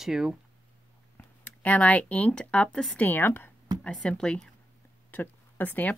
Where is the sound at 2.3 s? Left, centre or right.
Left.